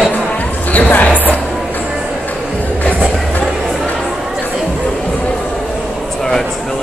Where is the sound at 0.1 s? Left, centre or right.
Left.